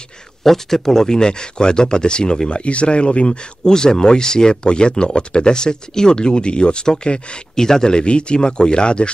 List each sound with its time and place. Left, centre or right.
0.4 s speech: centre; by 2.3 s left
2.4 s speech: left
3.6 s speech: left
7.5 s speech: centre